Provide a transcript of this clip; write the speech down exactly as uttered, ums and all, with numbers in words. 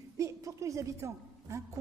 Mais pour tous les habitants, hein,